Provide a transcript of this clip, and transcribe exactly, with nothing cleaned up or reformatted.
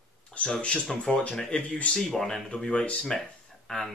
So it's just unfortunate. If you see one in a W H Smith and